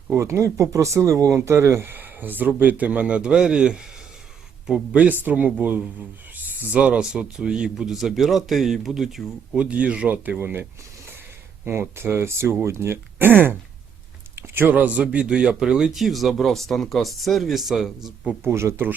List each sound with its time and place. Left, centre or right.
0.2 s speech: right; by 3.8 s centre
4.9 s speech: right; by 9.2 s centre
9.6 s speech: centre
18.4 s speech: right